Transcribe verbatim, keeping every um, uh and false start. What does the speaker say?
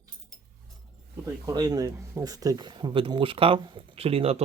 Tutaj kolejny styk wydmuszka, czyli na to.